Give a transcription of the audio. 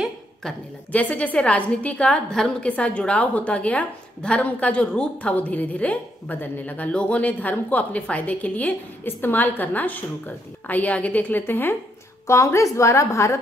करने लगे। जैसे जैसे राजनीति का धर्म के साथ जुड़ाव होता गया, धर्म का जो रूप था वो धीरे धीरे बदलने लगा। लोगों ने धर्म को अपने फायदे के लिए इस्तेमाल करना शुरू कर दिया। आइए आगे देख लेते हैं। कांग्रेस द्वारा भारत